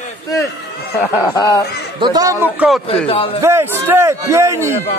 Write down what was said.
Do domu koty! Weź te pieni!